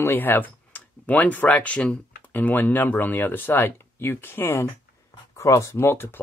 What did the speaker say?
Only have one fraction and one number on the other side. You can cross multiply.